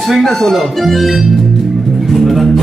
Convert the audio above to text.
Swing the solo.